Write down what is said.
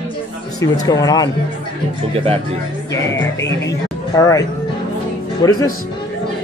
See what's going on. We'll get back to you. Yeah, baby. All right. What is this?